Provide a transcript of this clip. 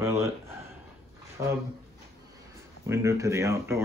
Toilet, tub, window to the outdoor.